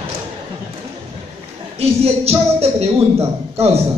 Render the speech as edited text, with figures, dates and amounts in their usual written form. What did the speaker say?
Y si el cholo te pregunta, causa,